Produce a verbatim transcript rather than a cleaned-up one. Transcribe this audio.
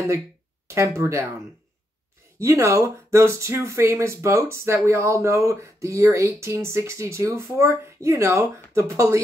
And the Camperdown. You know, those two famous boats that we all know the year eighteen sixty-two for? You know, the police.